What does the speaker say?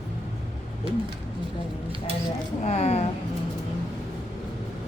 Ang galing talaga. Ah.